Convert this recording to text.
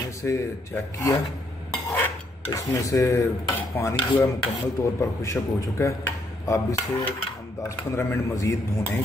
इसे चेक किया, इसमें से पानी जो है मुकम्मल तौर पर खुश्क हो चुका है। अब इसे हम 10-15 मिनट मज़ीद भूनेंगे।